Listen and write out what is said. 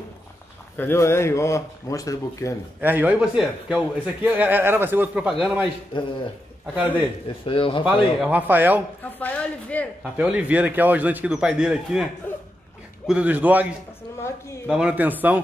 Canil RO, Monster Buccannon. RO e você? Que é o, esse aqui era pra ser outro propaganda, mas... É. A cara dele. Esse aí é o Rafael. Fala aí, é o Rafael. Rafael Oliveira. Rafael Oliveira, que é o ajudante aqui do pai dele aqui, né? Cuida dos dogs. Passando mal aqui. Da manutenção.